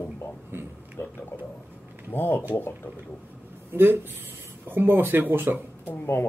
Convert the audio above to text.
本番だったから、まあ怖かったけど。で、本番は成功したの？本番は。